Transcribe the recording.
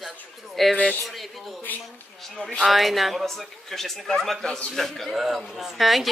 Evet. Şimdi orayı Aynen. Orası köşesini kazmak lazım. Bir dakika. Ha.